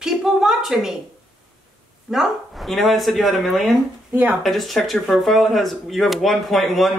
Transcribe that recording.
People watching me. No? You know how I said you had a million? Yeah. I just checked your profile. You have 1.1